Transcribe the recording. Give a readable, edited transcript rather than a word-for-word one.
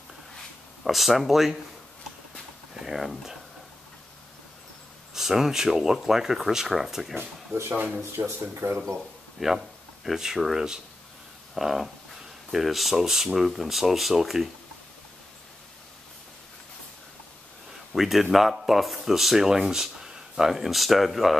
Assembly, and soon she'll look like a Chris Craft again. The shine is just incredible. Yep, it sure is. It is so smooth and so silky. We did not buff the ceilings. Instead,